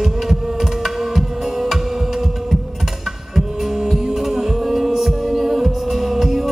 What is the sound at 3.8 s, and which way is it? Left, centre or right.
Music, centre.